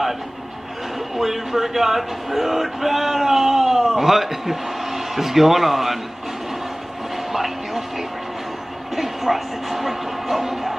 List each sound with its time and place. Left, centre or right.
0.9 s speech: centre
7.3 s music: centre
8.9 s speech: centre